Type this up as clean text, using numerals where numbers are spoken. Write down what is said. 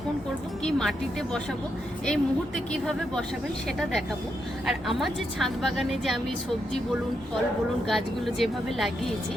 করব, কি মাটিতে বসাবো, এই মুহূর্তে কিভাবে বসাবেন সেটা দেখাবো। আর আমার যে ছাদ বাগানে যে আমি সবজি বলুন, ফল বলুন, গাছগুলো যেভাবে লাগিয়েছি।